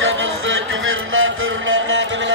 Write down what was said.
Gubernator nomzodi bilan.